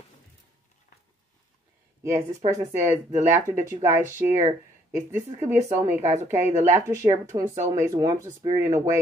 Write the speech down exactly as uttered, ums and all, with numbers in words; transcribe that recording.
Yes, this person says the laughter that you guys share, it's, this is, could be a soulmate, guys, okay? The laughter shared between soulmates warms the spirit in a way.